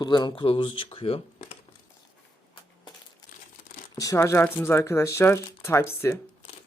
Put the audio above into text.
Kullanım kılavuzu çıkıyor. Şarj aletimiz arkadaşlar, Type-C.